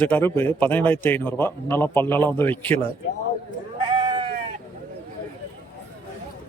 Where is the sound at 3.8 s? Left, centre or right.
Centre.